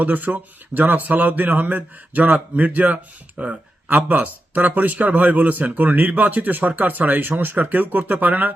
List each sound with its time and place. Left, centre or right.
0.0 s a man's voice: right
3.3 s speech: centre
3.9 s a man's voice: right